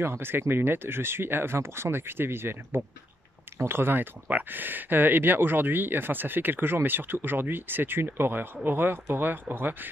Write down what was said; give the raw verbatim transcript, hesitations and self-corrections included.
Parce qu'avec mes lunettes, je suis à vingt pour cent d'acuité visuelle. Bon, entre vingt et trente, voilà. Euh, et bien aujourd'hui, enfin ça fait quelques jours, mais surtout aujourd'hui, c'est une horreur. Horreur, horreur, horreur.